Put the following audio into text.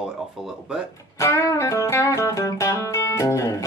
It off a little bit.